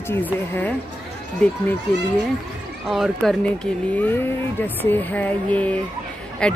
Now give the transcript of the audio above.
चीज़ें हैं देखने के लिए और करने के लिए, जैसे है ये।